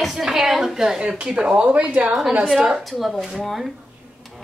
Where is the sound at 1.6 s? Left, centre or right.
Right.